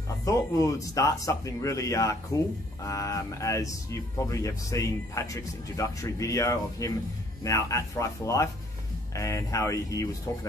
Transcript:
I thought we would start something really cool, as you probably have seen Patrick's introductory video of him now at Thrive for Life and how he was talking